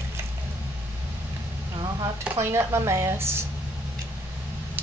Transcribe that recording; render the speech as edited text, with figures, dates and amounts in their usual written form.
I'll have to clean up my mess.